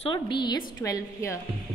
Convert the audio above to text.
So D is 12 here.